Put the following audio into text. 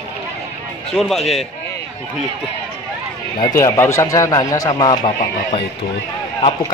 Suwun, Pak, nggih. Nah, itu ya, barusan saya nanya sama bapak-bapak itu,